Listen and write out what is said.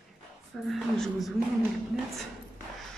صراحة الجو زوين البنات.